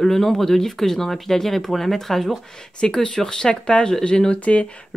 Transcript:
Le nombre de livres que j'ai dans ma pile à lire et pour la mettre à jour, c'est que sur chaque page, j'ai noté